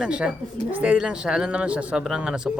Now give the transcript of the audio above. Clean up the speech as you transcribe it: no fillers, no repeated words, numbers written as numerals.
Lang siya. Steady lang siya. Ano naman siya, sobrang ano,